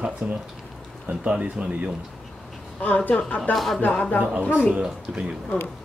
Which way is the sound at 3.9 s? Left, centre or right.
Left.